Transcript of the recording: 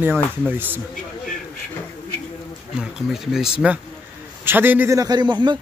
Aytma d yessma. Aqqawem aytma d yessma. Cḥal dinni din a xali Muḥemmed?